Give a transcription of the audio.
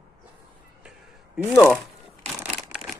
No.